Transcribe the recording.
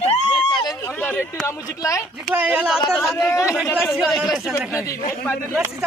हे challenge आमचा रेड्डी रामू जिंकलाय. जिंकलाय, याला आता एक लस्सी भेटण्यात येईल.